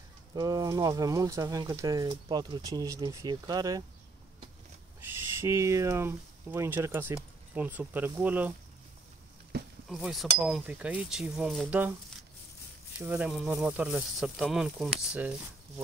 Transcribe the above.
Nu avem mulți, avem câte 4-5 din fiecare și voi încerca să-i pun sub pergolă. Voi săpa un pic aici, îi vom uda și vedem în următoarele săptămâni cum se vor.